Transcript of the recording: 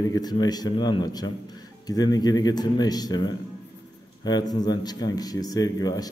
Geri getirme işlemini anlatacağım. Gideni geri getirme işlemi, hayatınızdan çıkan kişiyi sevgi ve aşk